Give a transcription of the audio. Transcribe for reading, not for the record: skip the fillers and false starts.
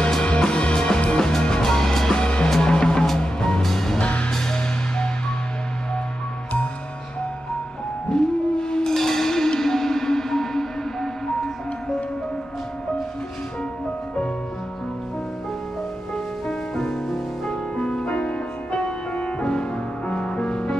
(no speech)